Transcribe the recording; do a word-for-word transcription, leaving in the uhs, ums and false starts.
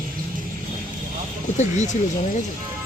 কোথায় গিয়েছিল জানা গেছে?